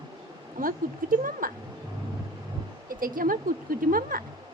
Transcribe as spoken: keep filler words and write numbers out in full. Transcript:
আমার কুটকুটি মাম্মা, এটা কি আমার কুটকুটি মাম্মা?